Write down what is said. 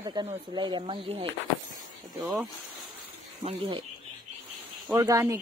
ꯀꯩꯅꯣꯁꯨ ꯂꯩꯔꯦ, ꯃꯪꯒꯤ ꯍꯩ꯫ ꯑꯗꯣ ꯃꯪꯒꯤ ꯍꯩ ꯑꯣꯔꯒꯥꯅꯤꯛ꯫